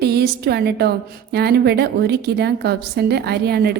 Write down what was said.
ടേസ്റ്റുമാണ് കേട്ടോ. ഞാനിവിടെ 1 കിലോ കബ്സന്റെ അരിയാണ്.